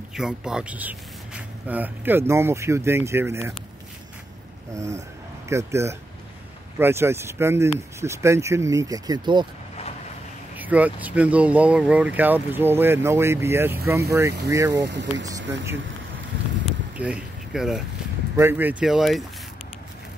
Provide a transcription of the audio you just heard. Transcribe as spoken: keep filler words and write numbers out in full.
Junk boxes. Uh, got a normal few dings here and there. Uh, got the right side suspending suspension. Me, I can't talk. Strut, spindle, lower rotor calipers all there. No A B S, drum brake, rear, all complete suspension. Okay, it's got a right rear taillight.